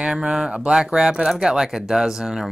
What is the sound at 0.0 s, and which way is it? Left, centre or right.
Speech, centre.